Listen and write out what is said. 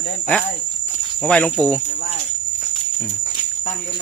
เดินไป นะ มาไหว้หลวงปู่ ไปไหว้ ตั้ง